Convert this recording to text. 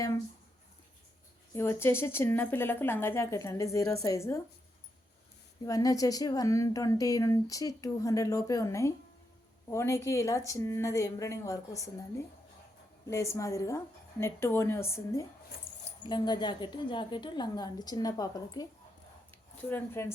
ఇవి వచ్చేసి చిన్న పిల్లలకు లంగా జాకెట్లు అండి, 0 సైజు. ఇవన్నీ వచ్చేసి 120 నుంచి 200 లోపే ఉన్నాయి. ఓనీకి ఇలా చిన్నది ఎంబ్రాయిడింగ్ వర్క్ వస్తుందండి, లేస్ మాదిరిగా నెట్ ఓని వస్తుంది. లంగా జాకెట్, జాకెట్ లంగా అండి చిన్న పాపలకి. చూడండి ఫ్రెండ్స్.